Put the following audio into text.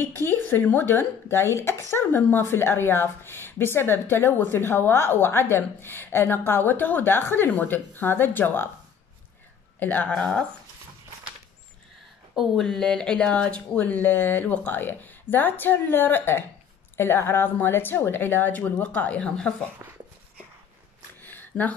في المدن قايل أكثر مما في الأرياف بسبب تلوث الهواء وعدم نقاوته داخل المدن. هذا الجواب. الأعراض والعلاج والوقاية. ذات الرئة، الأعراض مالتها والعلاج والوقاية هم حفظ. ناخذ.